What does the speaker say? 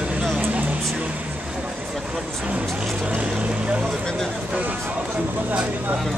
Una opción la cual nosotros estamos apoyando, pero depende de ustedes.